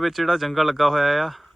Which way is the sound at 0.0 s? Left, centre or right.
Centre.